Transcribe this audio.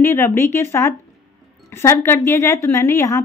रबड़ी के साथ सर्व कर दिया जाए। तो मैंने यहाँ।